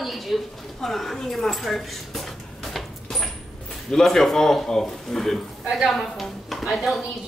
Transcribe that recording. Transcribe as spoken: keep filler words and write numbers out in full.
Need you. Hold on, I need to get my purse. You left your phone? Oh, you did. I got my phone. I don't need you.